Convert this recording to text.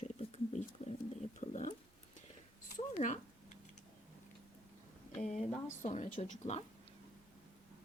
Şöyle bakın, bıyıklarını da yapalım. Sonra daha sonra çocuklar.